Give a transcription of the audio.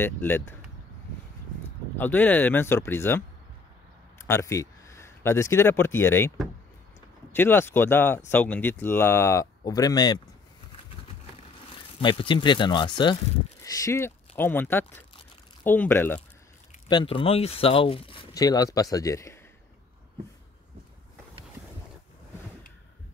LED. Al doilea element surpriză ar fi la deschiderea portierei, cei de la Skoda s-au gândit la o vreme mai puțin prietenoasă și au montat o umbrelă pentru noi sau ceilalți pasageri.